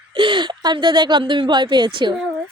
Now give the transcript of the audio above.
আমি তো দেখলাম তুমি ভয় পেয়েছো।